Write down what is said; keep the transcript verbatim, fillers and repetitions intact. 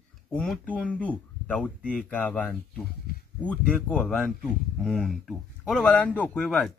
Umutundu tauteka abantu, uteka abantu muntu. Olo balanda ukweba ati.